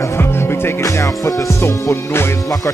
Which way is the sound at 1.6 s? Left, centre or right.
Left.